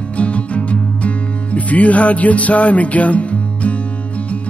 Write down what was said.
If you had your time again.